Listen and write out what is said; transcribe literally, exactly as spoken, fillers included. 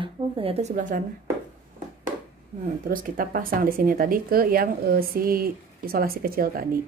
Oh, ternyata sebelah sana. Nah, terus kita pasang di sini tadi ke yang eh, si isolasi kecil tadi.